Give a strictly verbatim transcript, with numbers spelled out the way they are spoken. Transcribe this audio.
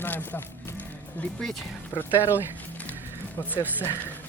Починаємо там ліпити, протерли. Оце все.